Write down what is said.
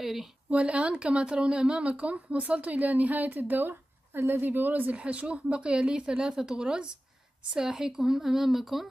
والآن كما ترون أمامكم وصلت إلى نهاية الدور الذي بغرز الحشو، بقي لي 3 غرز سأحيكهم أمامكم.